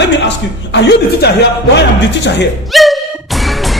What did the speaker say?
Let me ask you, are you the teacher here or I am the teacher here?